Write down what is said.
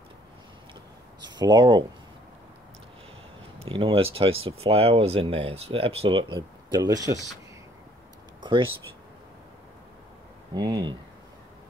It's floral. You can almost taste the flowers in there. It's absolutely delicious. Crisp.